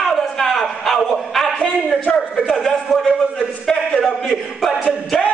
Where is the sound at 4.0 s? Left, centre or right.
Centre.